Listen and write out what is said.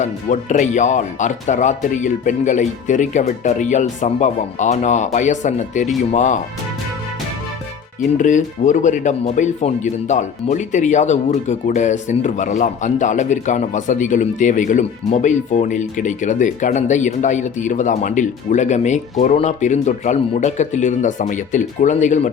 ஒற்றையாள் அர்த்த ராத்திரியில் பெண்களை தெறிக்கவிட்ட ரியல் சம்பவம். ஆனா வயசென்ன தெரியுமா? இன்று ஒருவரிடம் மொபைல் போன் இருந்தால் மொழி தெரியாத ஊருக்கு கூட சென்று வரலாம். அந்த அளவிற்கான வசதிகளும் தேவைகளும் மொபைல் போனில் கிடைக்கிறது. கடந்த 2020ஆம் ஆண்டில் உலகமே கொரோனா பெருந்தொற்றால் முடக்கத்தில் இருந்த சமயத்தில் குழந்தைகள்.